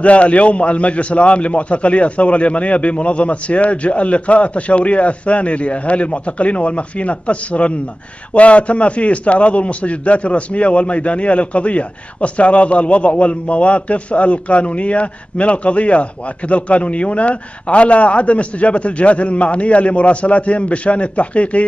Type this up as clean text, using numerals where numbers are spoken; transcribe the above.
اليوم المجلس العام لمعتقلي الثورة اليمنية بمنظمة سياج اللقاء التشاوري الثاني لأهالي المعتقلين والمخفين قسرا، وتم فيه استعراض المستجدات الرسمية والميدانية للقضية واستعراض الوضع والمواقف القانونية من القضية. وأكد القانونيون على عدم استجابة الجهات المعنية لمراسلاتهم بشأن التحقيق.